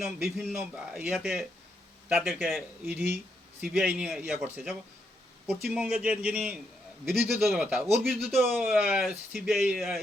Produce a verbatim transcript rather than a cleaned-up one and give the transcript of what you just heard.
বিভিন্ন ইয়াতে তাদেরকে ইডি, সিবিআই নিয়ে ইয়া করছে। যেমন পশ্চিমবঙ্গের যে যিনি বিরোধী দলনেতা, ওর বিরুদ্ধে তো সিবিআই।